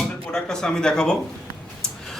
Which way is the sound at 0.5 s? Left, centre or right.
Centre.